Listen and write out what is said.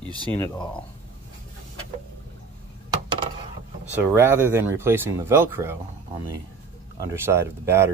You've seen it all. So rather than replacing the Velcro on the underside of the battery,